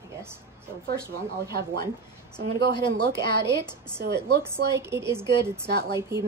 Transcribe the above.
I guess. So first of all, I'll have one. So I'm gonna go ahead and look at it. So it looks like it is good. It's not lipemic.